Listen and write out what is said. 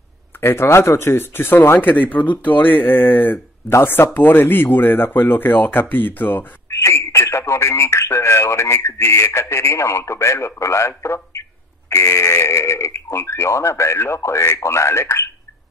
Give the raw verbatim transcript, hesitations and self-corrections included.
E tra l'altro ci, ci sono anche dei produttori eh, dal sapore ligure, da quello che ho capito. Sì, c'è stato un remix, un remix di Caterina, molto bello tra l'altro, che funziona, bello, con Alex.